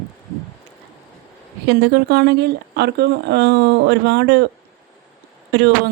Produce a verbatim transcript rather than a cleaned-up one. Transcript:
ഹിന്ദുക്കൾക്കാണെങ്കിൽ അവർക്ക് ഒരുപാട് രൂപം.